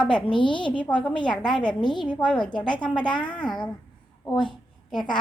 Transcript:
แบบนี้ พี่พลอยก็ไม่อยากได้แบบนี้ พี่พลอยบอกอยากได้ธรรมดา โอ้ยแกก็